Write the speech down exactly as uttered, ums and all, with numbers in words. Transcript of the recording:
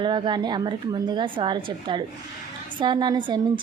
కలవగానే అమర్కి ముందుగా సారీ చెప్తాడు. సార్, నన్ను క్షమించండి.